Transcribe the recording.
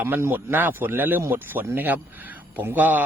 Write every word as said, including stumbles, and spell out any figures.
มันหมดหน้าฝนและเริ่มหมดฝนนะครับ ผมก็